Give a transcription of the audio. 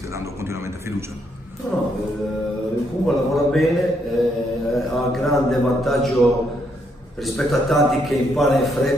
Stia dando continuamente fiducia. No, il Kumba lavora bene, ha grande vantaggio rispetto a tanti che impara in fretta.